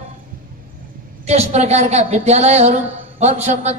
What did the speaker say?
त्यस प्रकारका विद्यालयहरू, वन सम्बन्धी।